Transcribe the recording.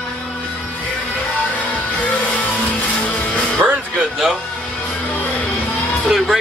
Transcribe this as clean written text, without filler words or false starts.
Burns good though. So we break.